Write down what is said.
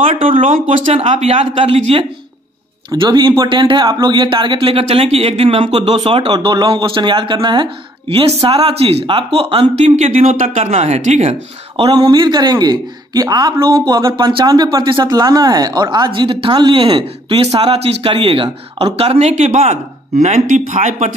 Short और long question आप याद कर लीजिए, जो भी इंपॉर्टेंट है। आप लोग ये टारगेट लेकर चलें कि एक दिन में हमको 2 शॉर्ट और 2 लॉन्ग क्वेश्चन याद करना है। ये सारा चीज आपको अंतिम के दिनों तक करना है, ठीक है। और हम उम्मीद करेंगे कि आप लोगों को अगर 95% लाना है और आज जिद ठान लिए हैं तो ये सारा चीज करिएगा, और करने के बाद 95%